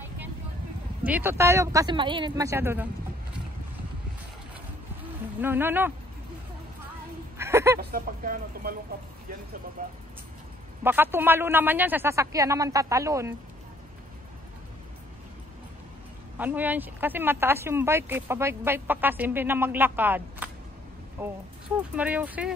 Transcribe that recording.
Dito tayo kasi mainit masyado doon. No, no, no. Basta pagka ano, tumalon ka yan sa baba. Baka tumalo naman yan, sa sasakyan naman tatalon. Ano yan? Kasi mataas yung bike eh. Pabike-bike pa kasi, hindi na maglakad. Oh, sus, Maria Jose.